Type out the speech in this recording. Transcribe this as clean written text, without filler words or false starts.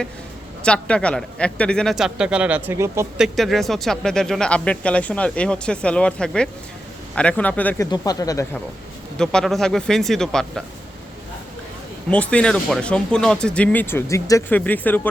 চারটা কালার, একটা ডিজাইনের চারটা কালার আছে। এগুলো প্রত্যেকটা ড্রেস হচ্ছে আপনাদের জন্য আপডেট কালেকশন। আর এই হচ্ছে সালোয়ার থাকবে। আর এখন আপনাদেরকে দোপাট্টাটা দেখাবো। দোপাট্টাটা থাকবে ফেন্সি দোপাট্টা, মসলিনের উপরে, সম্পূর্ণ হচ্ছে জিম্মিচু জিগজ্যাগ ফেব্রিক্সের উপরে।